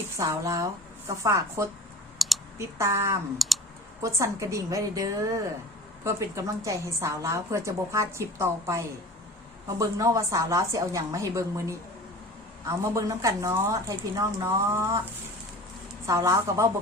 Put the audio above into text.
สาวลาวก็ฝากกด ติดตาม กดสั่นกระดิ่งไว้เด้อเพื่อเป็นกำลังใจให้สาวลาวเพื่อจะบ่พลาดคลิปต่อไป มาเบิ่งเนาะว่าสาวลาวสิเอาหยังมาให้เบิ่งมื้อนี้ เอามาเบิ่งนำกันเนาะไทยพี่น้องเนาะ สาวลาวก็เว้าบ่